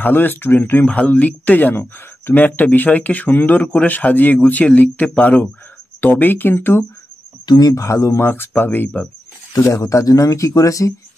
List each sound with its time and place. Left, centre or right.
0.0 s speech: left
7.4 s speech: left
7.7 s speech: left
9.5 s speech: left